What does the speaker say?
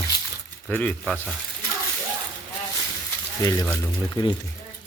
ફેરવી પાછા. પહેલી વાર ડુંગળી કરી હતી.